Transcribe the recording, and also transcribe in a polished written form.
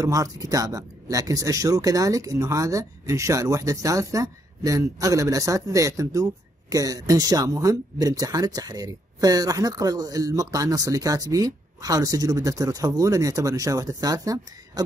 مهارة الكتابة، لكن سأشروا كذلك أنه هذا إنشاء الوحدة الثالثة، لأن أغلب الأساتذة يعتمدوه كإنشاء مهم بالامتحان التحريري. فراح نقرأ المقطع النص اللي كاتبيه، وحاولوا تسجلوا بالدفتر وتحفظوه لأنه يعتبر إنشاء الوحدة الثالثة.